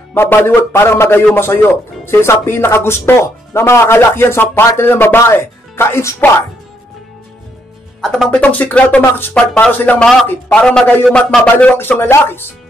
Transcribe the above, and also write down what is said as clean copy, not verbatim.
Mabaliw at parang magayuma sa'yo. Sa isa pinakagusto ng mga kalakihan sa partner ng babae, ka-inspired. At ang pangpitong sikreto, mga ka-inspired, para silang makakit, para magayuma at mabaliw ang isang lalaki.